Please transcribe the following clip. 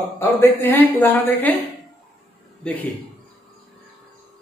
और देखते हैं उदाहरण देखें, देखिए।